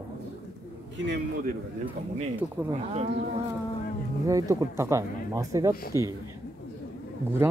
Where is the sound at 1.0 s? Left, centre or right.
Right.